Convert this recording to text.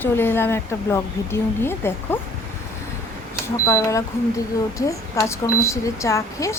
চলে এলাম একটা ব্লগ ভিডিও নিয়ে। দেখো, সকালবেলা ঘুম থেকে উঠে কাজকর্ম সেরে চা খেয়ে।